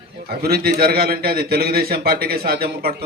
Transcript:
అభివృద్ధి జరగాలంటే అది తెలుగుదేశం పార్టీకే సాధ్యపడుతుంది.